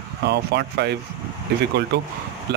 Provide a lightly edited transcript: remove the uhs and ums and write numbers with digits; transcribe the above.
Font 5 is equal to